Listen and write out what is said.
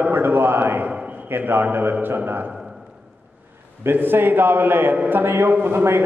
படுவாய் என்று ஆண்டவர் சொன்னார். பெத்சைதாவில் எத்தனையோ புதுமைகள்.